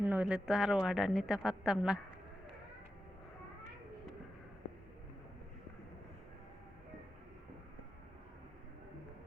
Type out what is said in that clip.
নইলে তো আর অর্ডার নিতে পারতাম না।